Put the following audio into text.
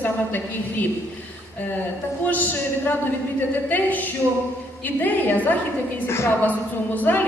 Саме в такій грі. Також відрадно відмітити те, що ідея, захід, який зібрав вас у цьому залі,